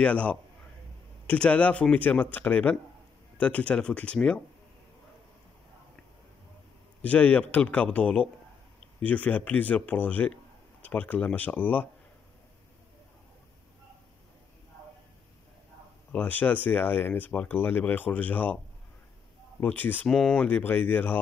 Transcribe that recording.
ديالها 3200 متر تقريبا حتى 3300، جاية بقلب كابدولو، يجيو فيها plusieurs projets تبارك الله ما شاء الله. راه شاسعه يعني تبارك الله، اللي بغى يخرجها lotissement، اللي بغى يديرها.